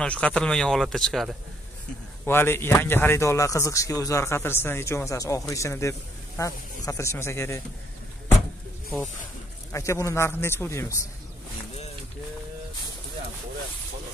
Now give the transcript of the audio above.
Shu qatirilmagan holatda chiqadi. Bu hali yangi xaridorlar qiziqishga o'zlari qatirsin, hech bo'lmasa oxirgisini deb ha qatirishmasa kerak. Xo'p, aka, buni narxi necha pul deymiz? Endi aka, 9,5 so'rayapti xolos.